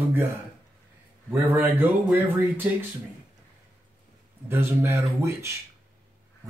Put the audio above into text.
Of God. Wherever I go, wherever He takes me, doesn't matter which.